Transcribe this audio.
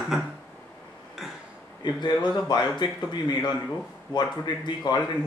If there was a biopic to be made on you, what would it be called and